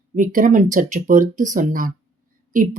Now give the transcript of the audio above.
விக்கிரமன் சற்று பொறுத்து சொன்னான்.